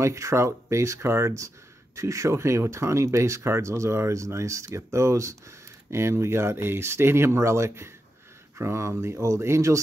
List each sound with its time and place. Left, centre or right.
0.0 s speech: right